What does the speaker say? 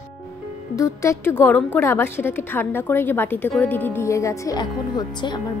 দুধটা একটু গরম করে আবার সেটাকে ঠান্ডা করে যে বাটিতে করে দিদি দিয়ে গেছে। এখন হচ্ছে আমার